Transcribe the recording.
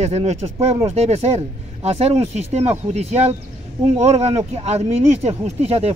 Desde nuestros pueblos debe ser hacer un sistema judicial, un órgano que administre justicia de